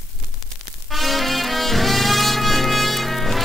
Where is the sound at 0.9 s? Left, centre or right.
Centre.